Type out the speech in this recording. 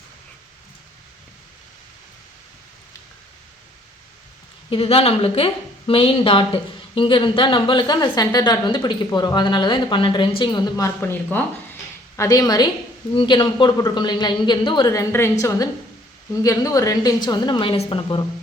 இதுதான் நம்மளுக்கு main tattoo. இங்கேருந்து தான் நம்மளுக்கு அந்த சென்டர் டாட் வந்து பிடிக்க போகிறோம். அதனால தான் இந்த 12.5 இன்ச்சு இங்கே வந்து மார்க் பண்ணியிருக்கோம். அதே மாதிரி இங்கே நம்ம கோடு போட்டிருக்கோம் இல்லைங்களா, இங்கேருந்து ஒரு 2.5 இன்ச்சை வந்து இங்கேருந்து ஒரு 2 இன்ச்சை வந்து நம்ம மைனஸ் பண்ண போகிறோம்.